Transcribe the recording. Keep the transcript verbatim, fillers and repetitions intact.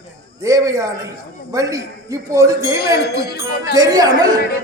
தேவயானை வள்ளி இப்போது தேவயானைக்கு தெரியாமல்.